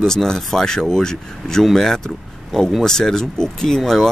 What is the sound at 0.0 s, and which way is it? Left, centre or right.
Speech, centre.